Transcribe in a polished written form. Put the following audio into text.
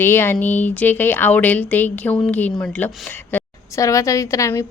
आणि जे काही आवडेल ते घेऊन घेईन म्हटलं. तर सर्वात आधी तर आम्ही.